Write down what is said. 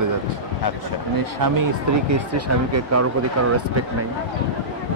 যাচ্ছে। আচ্ছা, মানে স্বামী স্ত্রীকে, স্ত্রী স্বামীকে, কারোর প্রতি কারোর রেসপেক্ট নেই।